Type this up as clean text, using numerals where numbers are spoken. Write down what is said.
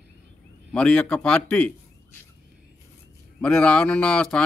మరి ఈ యొక్క పార్టీ మరి రానున్న.